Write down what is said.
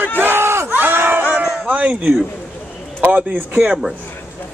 Behind you are these cameras.